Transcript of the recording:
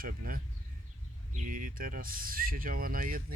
Potrzebne. I teraz siedziała na jednej.